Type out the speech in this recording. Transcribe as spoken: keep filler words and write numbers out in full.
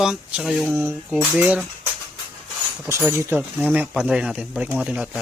Tsaka yung cover. Tapos radiator. Maya maya, panray natin. Balik mo natin lahat.